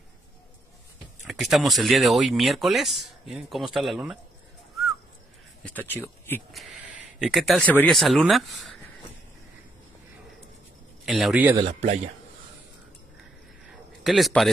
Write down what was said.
Aquí estamos el día de hoy, miércoles. Miren cómo está la luna. Está chido. ¿Y qué tal se vería esa luna en la orilla de la playa? ¿Qué les parece?